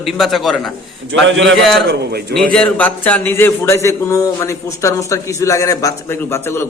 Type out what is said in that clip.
ডিম বাচ্চা করে না। জোড়ায় জোড়ায় বাচ্চা করবো ভাই, জোড়ায় জোড়ায়। নিজের বাচ্চা নিজে ফুটাইছে, কোনো মানে পোস্টার মোস্টার কিছু লাগে না। বাচ্চা একটু বাচ্চাগুলো।